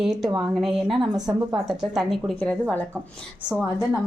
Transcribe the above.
கேட்டு வாங்கினேன். ஏன்னா நம்ம செம்பு பாத்திரத்தில் தண்ணி குடிக்கிறது வழக்கம். ஸோ அதை நம்ம.